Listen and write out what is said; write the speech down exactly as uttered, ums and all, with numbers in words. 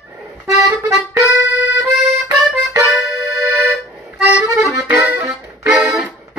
(no speech)